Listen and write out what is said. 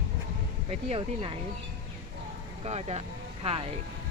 ไปเที่ยวที่ไหน ก็จะถ่าย